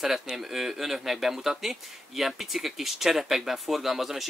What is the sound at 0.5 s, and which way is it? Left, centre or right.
Speech, centre.